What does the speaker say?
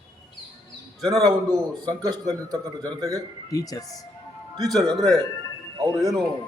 ಜನರ ಒಂದು ಸಂಕಷ್ಟದಲ್ಲಿರ್ತಕ್ಕಂಥ ಜನತೆಗೆ, ಟೀಚರ್ಸ್. ಟೀಚರ್ ಅಂದರೆ ಅವರು ಏನು.